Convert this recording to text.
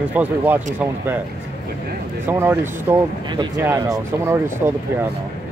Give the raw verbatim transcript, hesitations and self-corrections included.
He's supposed to be watching someone's back. Someone already stole the piano. Someone already stole the piano.